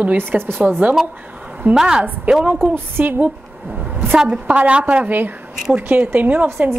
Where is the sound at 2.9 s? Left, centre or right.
Right.